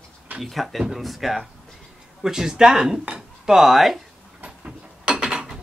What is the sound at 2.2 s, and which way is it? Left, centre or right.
Speech, centre.